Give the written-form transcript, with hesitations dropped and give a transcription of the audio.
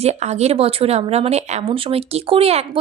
যে আগের বছর আমরা মানে এমন সময় কী করে এক।